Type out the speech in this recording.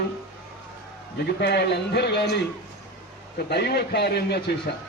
మిగతా వాళ్ళందరూ కానీ ఒక దైవ కార్యంగా చేశారు.